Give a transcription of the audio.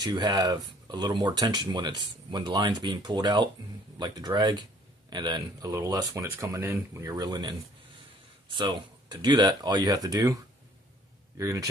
To have a little more tension when the line's being pulled out, like the drag, and then a little less when it's coming in, when you're reeling in. So to do that, all you have to do, you're going to